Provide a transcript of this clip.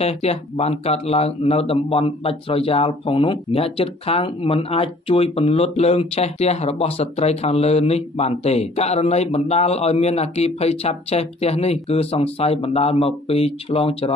េះផ្ទះបានកើតឡើងនៅតំបន់ដាច់ស្រយាលផងនោះ អ្នកជិតខាងមិនអាចជួយពន្លត់ភ្លើងឆេះផ្ទះរបស់ស្ត្រីខាងលើនេះបានទេ។ ករណីបណ្ដាលឲ្យមានអគ្គីភ័យឆាបឆេះផ្ទះនេះ គឺសង្ស័យបណ្ដាលមកពីឆ្លងចរ